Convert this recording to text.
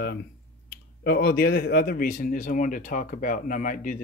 The other reason is I wanted to talk about, and I might do